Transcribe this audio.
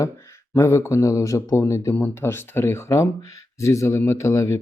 Ми виконали вже повний демонтаж старих рам, зрізали металеві.